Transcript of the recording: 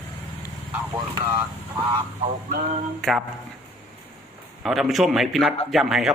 ข้างบนก็361 ครับ เอาท่านผู้ชมให้พี่นัทย้ำให้ครับ